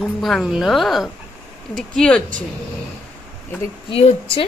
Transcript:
ঘুম ভাঙলো? এটা কি হচ্ছে? এটা কি হচ্ছে?